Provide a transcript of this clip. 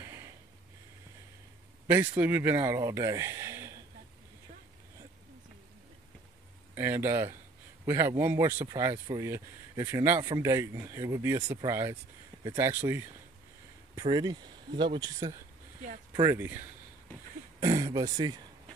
Basically, we've been out all day. And we have one more surprise for you. If you're not from Dayton, it would be a surprise. It's actually pretty. Is that what you said? Yeah. Pretty. But see,